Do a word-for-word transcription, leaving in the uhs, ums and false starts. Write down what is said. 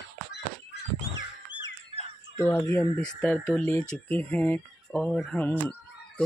तो अभी हम बिस्तर तो ले चुके हैं और हम।